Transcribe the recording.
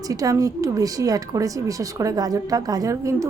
সবজিটা আমি একটু বেশি অ্যাড করেছি, বিশেষ করে গাজরটা। গাজর কিন্তু।